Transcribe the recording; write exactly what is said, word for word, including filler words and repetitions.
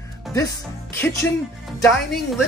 This kitchen, dining, living.